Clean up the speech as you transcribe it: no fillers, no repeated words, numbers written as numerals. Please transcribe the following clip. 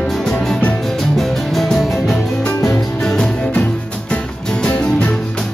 (no speech)